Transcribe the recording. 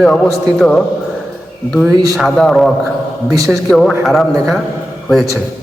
অবস্থিত দুই সাদা রক বিশেষকেও হারাম লেখা হয়েছে।